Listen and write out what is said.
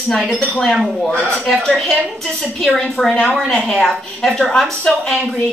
Night at the Glam Awards, after him disappearing for an hour and a half, after I'm so angry.